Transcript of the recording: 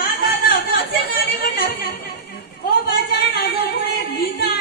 दादा, कौन से गाने पर नाच? ओ बच्चा, नाजो खुणे गीत।